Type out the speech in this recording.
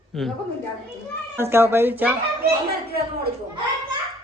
നെസ്കാഫെ വിളിച്ചാ.